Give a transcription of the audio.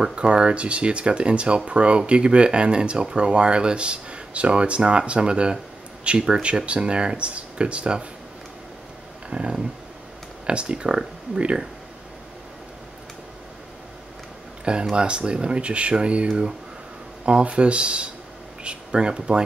Cards, you see it's got the Intel Pro Gigabit and the Intel Pro Wireless, so it's not some of the cheaper chips in there, it's good stuff. And SD card reader. And lastly, let me just show you Office. Just bring up a blank.